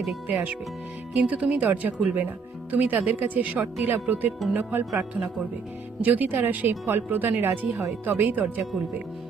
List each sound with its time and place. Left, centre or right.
0.3 s speech: right
6.0 s speech: right